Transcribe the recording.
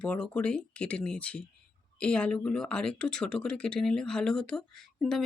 বড় করেই কেটে নিয়েছি। এই আলুগুলো আরেকটু ছোট করে কেটে নিলে ভালো হতো, কিন্তু আমি।